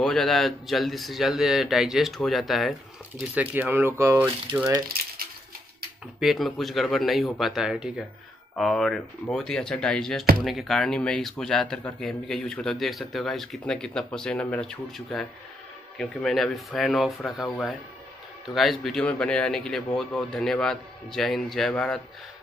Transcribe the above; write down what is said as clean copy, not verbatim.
बहुत ज़्यादा जल्दी से जल्द डाइजेस्ट हो जाता है, जिससे कि हम लोग को जो है पेट में कुछ गड़बड़ नहीं हो पाता है, ठीक है। और बहुत ही अच्छा डाइजेस्ट होने के कारण ही मैं इसको ज़्यादातर करके एमबी का यूज करता हूँ। देख सकते हो गाइस कितना कितना पसीना मेरा छूट चुका है, क्योंकि मैंने अभी फ़ैन ऑफ रखा हुआ है। तो गाइस वीडियो में बने रहने के लिए बहुत बहुत धन्यवाद। जय हिंद, जय भारत।